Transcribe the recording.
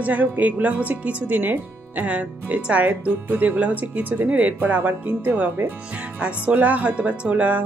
যাই হোক, এগুলা হচ্ছে কিছুদিনের, এই চায়ের দুধ টুধ এগুলো হচ্ছে কিছুদিনের, এরপর আবার কিনতে হবে। আর ছোলা হয়তো বা ছোলা।